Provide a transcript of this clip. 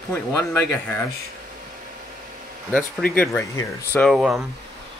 0.1 mega hash. That's pretty good right here. So,